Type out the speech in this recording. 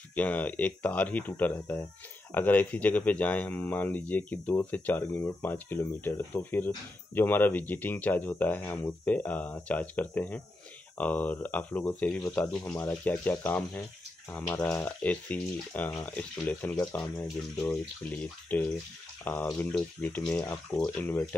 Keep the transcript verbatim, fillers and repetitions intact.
एक तार ही टूटा रहता है। अगर ऐसी जगह पे जाएं हम, मान लीजिए कि दो से चार किलोमीटर, पाँच किलोमीटर, तो फिर जो हमारा विजिटिंग चार्ज होता है हम उस पर चार्ज करते हैं। और आप लोगों से भी बता दूं हमारा क्या क्या काम है। हमारा एसी इंस्टॉलेशन का काम है, window split, window split में आपको इन्वर्टर।